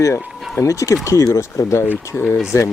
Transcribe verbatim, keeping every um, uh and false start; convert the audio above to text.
Не тільки в Києві розкрадають е, землю.